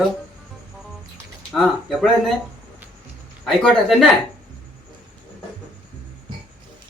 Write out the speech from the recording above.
ആ, എപ്പോഴാ തന്നെ? ആയിക്കോട്ടെ തന്നെ.